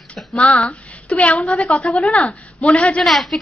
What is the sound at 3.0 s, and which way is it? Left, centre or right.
Speech, centre.